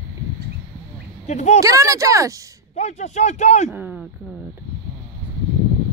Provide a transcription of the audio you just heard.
Get the ball. Get on it, Josh! Go, Josh, go! Oh, God.